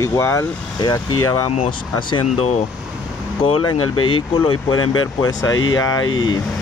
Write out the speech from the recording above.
Igual, aquí ya vamos haciendo cola en el vehículo y pueden ver pues ahí hay